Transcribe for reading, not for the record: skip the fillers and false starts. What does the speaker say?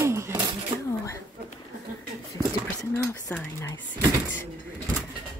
Here we go. 50% off sign, I see it.